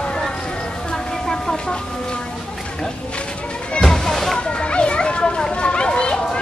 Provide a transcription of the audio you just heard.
Kita foto.